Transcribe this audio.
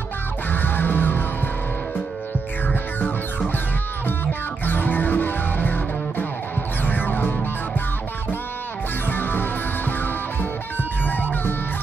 (no speech)